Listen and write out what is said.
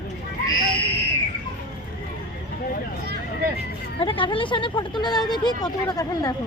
একটা কাঁঠালের সামনে ফটো তুলে দাও দেখি, কত বড় কাঁঠাল দেখো।